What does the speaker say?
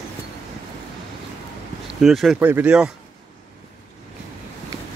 Do a Trainspotting video.